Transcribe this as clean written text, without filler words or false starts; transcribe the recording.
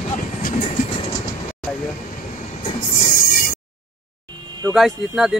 तो गाइस इतना दिन।